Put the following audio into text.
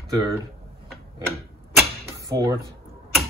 Third and fourth.